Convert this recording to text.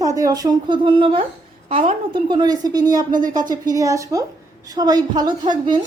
তাদের অসংখ্য ধন্যবাদ। আবার নতুন কোনো রেসিপি নিয়ে আপনাদের কাছে ফিরে আসব। সবাই ভালো থাকবেন।